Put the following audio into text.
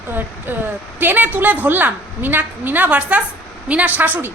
টেনে তুলে ধরলাম মিনা ভার্সাস মিনার শাশুড়ি।